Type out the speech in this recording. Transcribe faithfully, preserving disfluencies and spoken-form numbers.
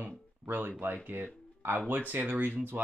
Really like it. I would say the reasons why.